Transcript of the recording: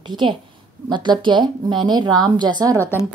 ठीक है, मतलब क्या है, मैंने राम जैसा रतन।